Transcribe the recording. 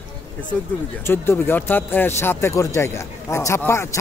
14 বিঘা। 14 বিঘা, অর্থাৎ 7 একর জায়গা।